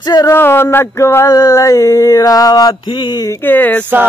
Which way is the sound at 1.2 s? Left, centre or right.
Left.